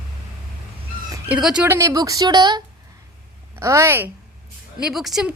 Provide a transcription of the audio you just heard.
ఇదిగో చూడు, నీ బుక్స్ చూడు. ఓయ్, నీ బుక్స్.